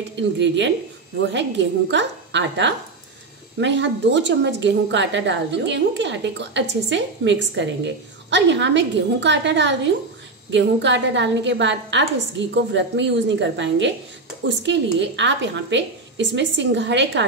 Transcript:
Ingredient वो है गेहूं का आटा। मैं यहाँ 2 चम्मच गेहूं का आटा डाल रही हूँ। गेहूं के आटे को अच्छे से मिक्स करेंगे और यहाँ मैं गेहूं का आटा डाल रही हूँ। गेहूं का आटा डालने के बाद आप इस घी को व्रत में यूज नहीं कर पाएंगे, तो उसके लिए आप यहाँ पे इसमें सिंघाड़े का।